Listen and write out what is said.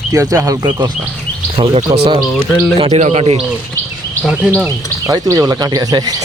কি আছে? হালকা কষা। হালকা কষা। কাঠি দাও, কাঠি। কাঠি না। ভাই, তুমি যে বললা কাঠি আছে।